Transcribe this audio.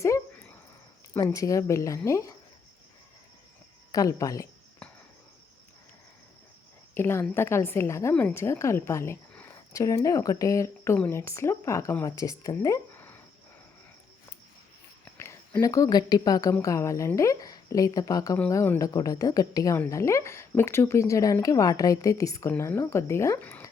మంచిగా బెల్లాన్ని కలపాలి. ఇలా అంతా కలిసేలాగా మంచిగా కలపాలి. చూడండి, ఒకటే 2 మినిట్స్లో పాకం వచ్చేస్తుంది. మనకు గట్టి పాకం కావాలండి, లేత పాకంగా ఉండకూడదు, గట్టిగా ఉండాలి. మీకు చూపించడానికి వాటర్ అయితే తీసుకున్నాను కొద్దిగా.